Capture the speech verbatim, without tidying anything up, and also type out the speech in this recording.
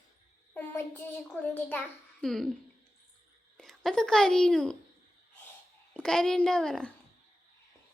ഉമ്മച്ചി കുണ്ടിടാ. ഉം. അത് കരയുന്നു, കരയണ്ട പറ.